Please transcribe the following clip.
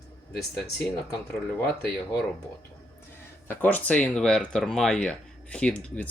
Дистанційно контролювати його роботу. Також цей інвертор має вхід від